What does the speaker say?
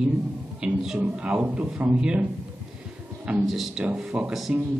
In and zoom out from here. I'm just focusing.